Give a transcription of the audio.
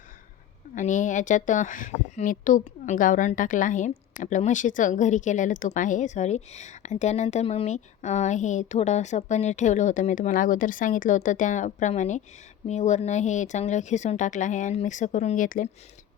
आणि याच्यात मी तूप गावरान टाकलं आहे, आपलं म्हशीचं घरी केलेलं तूप आहे, सॉरी. आणि त्यानंतर मग मी हे थोडंसं पनीर ठेवलं होतं, मी तुम्हाला अगोदर सांगितलं होतं त्याप्रमाणे मी वरनं हे चांगलं खिसून टाकलं आहे आणि मिक्स करून घेतले.